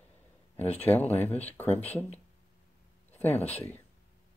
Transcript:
And his channel name is Crimson Fantasy.